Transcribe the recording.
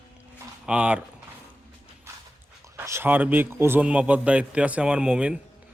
আর সার্বিক ওজন মাপার দায়িত্বে আছে আমার মমিন।